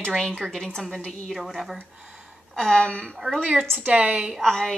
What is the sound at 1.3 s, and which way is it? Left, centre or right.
Speech, centre.